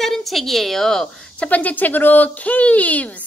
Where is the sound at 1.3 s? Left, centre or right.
Left.